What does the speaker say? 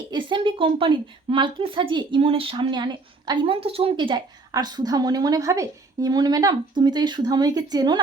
SMB কোম্পানির মালকিন সাজিয়ে ইমনের সামনে আনে। আর ইমন তো চমকে যায়। আর সুধা মনে মনে ভাবে, ইমন ম্যাডাম তুমি তো এই সুধাময়ীকে চেনো না।